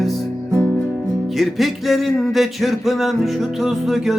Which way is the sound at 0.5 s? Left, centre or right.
Right.